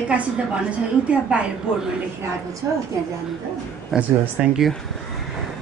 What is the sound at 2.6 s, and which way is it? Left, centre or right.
Speech, right.